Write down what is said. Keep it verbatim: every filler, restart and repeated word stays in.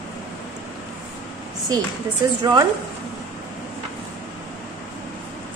See, this is drawn.